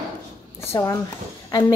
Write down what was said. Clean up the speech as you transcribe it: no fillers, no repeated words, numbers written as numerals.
So I'm